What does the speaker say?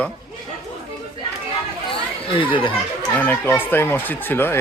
এই যে দেখেন, এখানে একটা অস্থায়ী মসজিদ ছিল।